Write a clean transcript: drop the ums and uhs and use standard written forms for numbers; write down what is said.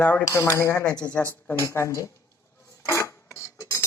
आवडीप्रमाणे घालायचे, जास्त कमी कांदे.